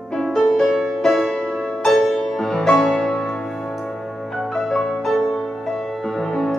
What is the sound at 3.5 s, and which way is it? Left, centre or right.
Music, centre.